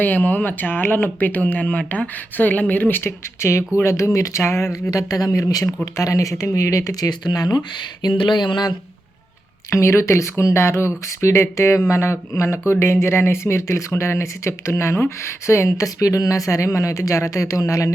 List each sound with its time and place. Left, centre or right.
0.0 s speech: left
3.8 s speech: left
4.9 s speech: left
5.8 s speech: left
9.6 s speech: left